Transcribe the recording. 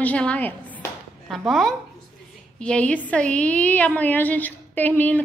Congelar elas, tá bom? E é isso aí, amanhã a gente termina.